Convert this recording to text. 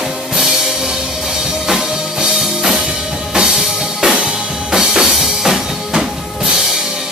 (no speech)